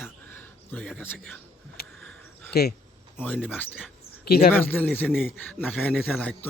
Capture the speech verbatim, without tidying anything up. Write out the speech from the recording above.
লইয়া গেছে গিয়া। কে? ওই নিবাসতে। কি কারণে? নিবাস দিয়ে নিচে নি না খাই নিচে রাত।